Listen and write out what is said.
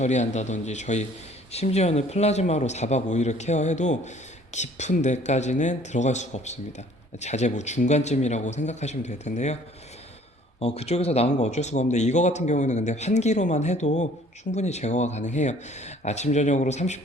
처리한다든지 저희 심지어는 플라즈마로 4박 5일을 케어해도 깊은 데까지는 들어갈 수가 없습니다. 자재 뭐 중간쯤이라고 생각하시면 될 텐데요. 그쪽에서 나온 거 어쩔 수가 없는데 이거 같은 경우에는 근데 환기로만 해도 충분히 제거가 가능해요. 아침 저녁으로 30.